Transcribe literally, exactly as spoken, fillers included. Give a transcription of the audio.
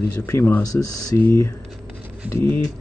These are P M O S's, C, D.